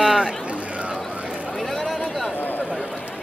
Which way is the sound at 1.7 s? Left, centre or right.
Centre.